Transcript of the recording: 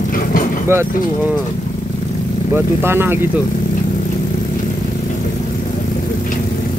Batu, batu tanah gitu.